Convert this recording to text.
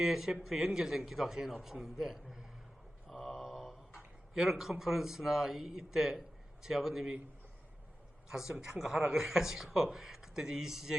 ECF에 연결된 기독학생은 없었는데 여러 컨퍼런스나 이때 제 아버님이 가서 좀 참가하라 그래가지고 그때 이제 ECJ.